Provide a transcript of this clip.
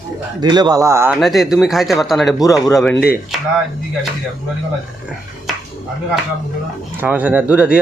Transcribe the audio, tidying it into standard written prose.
দিলে ভালা, আর নাইতে তুমি খাইতে পারতা না, এটা বুড়া বুড়া ভেন্ডি। না, এদিকে গাড়ি দিলাম, বুড়া দিবা লাগবে। আমি কাটলাম, বুঝো না। সমস্যা নেই, দুইটা দিয়ে।